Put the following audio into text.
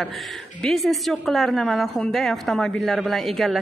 Biznes cho'qqilarini mana Hyundai avtomobillari bilan egallash.